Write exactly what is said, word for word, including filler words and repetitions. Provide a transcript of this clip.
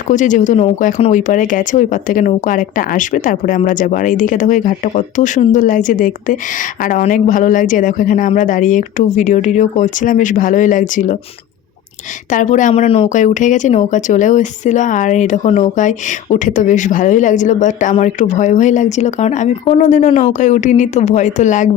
করছি, যেহেতু নৌকা এখন ওই পারে গেছে, ওই পার থেকে নৌকা আরেকটা আসবে, তারপরে আমরা যাবো। আর এইদিকে দেখো এই ঘাটটা কত সুন্দর লাগছে দেখতে, আর অনেক ভালো লাগছে। দেখো এখানে আমরা দাঁড়িয়ে একটু ভিডিও টিডিও করছিলাম, বেশ ভালোই লাগছিল। তারপরে আমরা নৌকায় উঠে গেছি, নৌকা চলেও এসেছিলো। আর এই দেখো নৌকায় উঠে তো বেশ ভালোই লাগছিলো, বাট আমার একটু ভয় ভয় লাগছিলো, কারণ আমি কোনোদিনও নৌকায় উঠিনি, তো ভয় তো লাগবে।